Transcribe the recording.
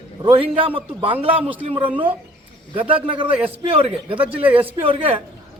Rohingya ಮತ್ತು ಬಾಂಗ್ಲಾ ಮುಸ್ಲಿಮರನ್ನು ಗದಗ ನಗರದ SP ಅವರಿಗೆ, ಗದಗ ಜಿಲ್ಲೆಯ SP ಅವರಿಗೆ.